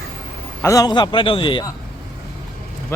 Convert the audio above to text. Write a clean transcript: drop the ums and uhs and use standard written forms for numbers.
അത് നമുക്ക് സെപ്പറേറ്റ് ഒന്ന് ചെയ്യാം. അപ്പോൾ.